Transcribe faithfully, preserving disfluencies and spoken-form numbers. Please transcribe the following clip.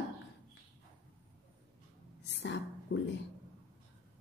চাপ বোলে।